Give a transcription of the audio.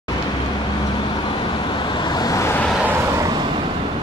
(no speech)